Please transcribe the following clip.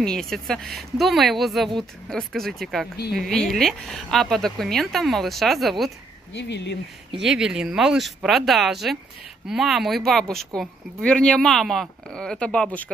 Месяца. Дома его зовут, расскажите как? Вилли. Вилли. А по документам малыша зовут Евелин. Евелин. Малыш в продаже. Маму и бабушку, вернее, мама, это бабушка.